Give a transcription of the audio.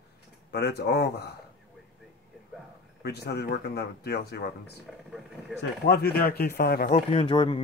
But it's over. We just have to work on the DLC weapons. So, quad view the IK5. I hope you enjoyed